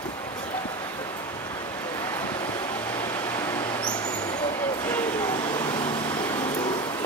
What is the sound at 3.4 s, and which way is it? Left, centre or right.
Mouse, centre.